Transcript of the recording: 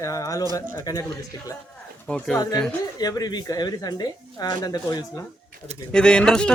All over Kanyakumari டிஸ்ட்ரிக்டில். Okay. So அதில் வந்து every week, every Sunday அந்தந்த கோயில்ஸ்லாம் அது clean. இது இன்ட்ரெஸ்ட்டாக.